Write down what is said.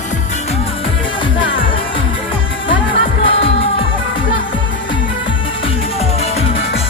자, 마지막 곡.